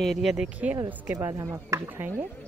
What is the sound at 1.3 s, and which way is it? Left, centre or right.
Speech, right.